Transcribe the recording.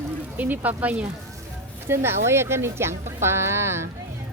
Ini papanya. 真的，我也跟你讲，爸爸。